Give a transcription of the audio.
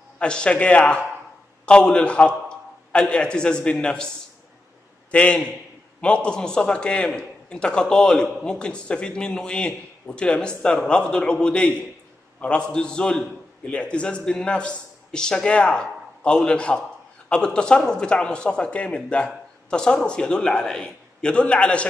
الشجاعة، قول الحق، الاعتزاز بالنفس. تاني، موقف مصطفى كامل انت كطالب ممكن تستفيد منه إيه؟ قلت له يا مستر رفض العبودية، رفض الذل، الاعتزاز بالنفس، الشجاعة، قول الحق. طب التصرف بتاع مصطفى كامل ده تصرف يدل على إيه؟ يدل على.